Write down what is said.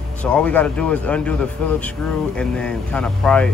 So all we got to do is undo the Phillips screw and then kind of pry